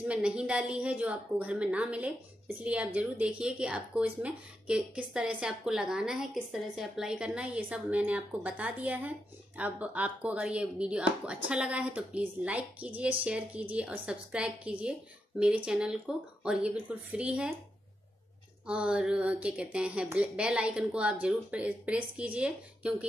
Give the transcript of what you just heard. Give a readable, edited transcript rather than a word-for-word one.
इसमें नहीं डाली है जो आपको घर में ना मिले, इसलिए आप ज़रूर देखिए कि आपको इसमें किस तरह से आपको लगाना है, किस तरह से अप्लाई करना है, ये सब मैंने आपको बता दिया है। अब आपको अगर ये वीडियो आपको अच्छा लगा है तो प्लीज़ लाइक कीजिए, शेयर कीजिए और सब्सक्राइब कीजिए मेरे चैनल को। और ये बिल्कुल फ्री है। और क्या कहते हैं, बेल आइकन को आप ज़रूर प्रेस कीजिए, क्योंकि।